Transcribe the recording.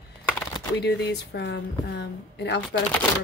We do these from in alphabetical order.